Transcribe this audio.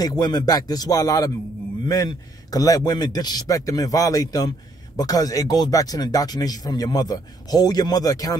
Take women back. This is why a lot of men can let women disrespect them and violate them, because it goes back to the indoctrination from your mother. Hold your mother accountable.